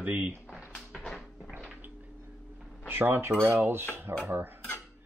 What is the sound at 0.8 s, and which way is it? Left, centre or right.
Music, centre.